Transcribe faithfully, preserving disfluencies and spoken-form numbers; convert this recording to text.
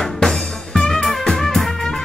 (no speech)